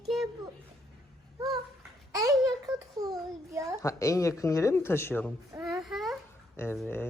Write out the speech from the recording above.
Bu. Ha, en yakın koyacağız. Ha, en yakın yere mi taşıyalım? Aha. Evet.